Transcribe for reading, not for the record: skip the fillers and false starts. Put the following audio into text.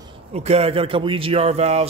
Okay, I got a couple EGR valves.